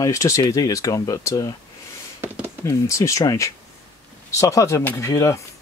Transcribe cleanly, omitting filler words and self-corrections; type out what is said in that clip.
It's just the LED that's gone, but seems strange. So I plugged in my computer.